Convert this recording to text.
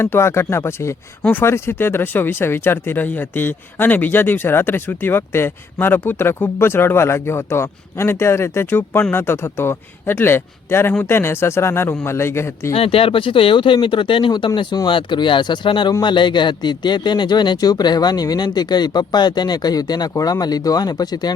પરંતુ આ ઘટના પછી હું ફરીથી તે દ્રશ્યો વિશે વિચારતી રહી હતી અને બીજા દિવસે રાત્રે સૂતી વખતે મારો પુત્ર ખૂબ જ રડવા લાગ્યો હતો અને ત્યારે તે ચૂપ પણ નહોતો થતો, એટલે ત્યારે હું તેને સસરાના રૂમમાં લઈ ગઈ હતી. અને ત્યાર પછી તો એવું થયું મિત્રો, તેની હું તમને શું વાત કરું યાર. સસરાના રૂમમાં લઈ ગઈ હતી, તે તેને જોઈને ચૂપ રહેવાની વિનંતી કરી. પપ્પાએ તેને કહ્યું, તેના ખોળામાં લીધો અને પછી તેણે